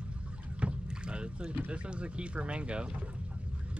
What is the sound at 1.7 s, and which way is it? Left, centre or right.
Speech, right.